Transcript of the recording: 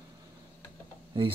These